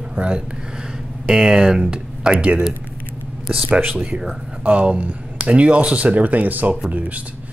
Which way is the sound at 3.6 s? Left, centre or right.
Right.